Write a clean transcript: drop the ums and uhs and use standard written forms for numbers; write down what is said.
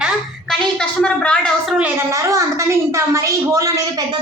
కానీ customer broad అవసరం లేదన్నారు, అందుకని ఇంత మరీ హోల్ అనేది పెద్ద.